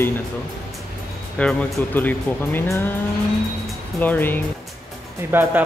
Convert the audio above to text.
Na to. Pero magtutuloy po kami ng flooring. May bata.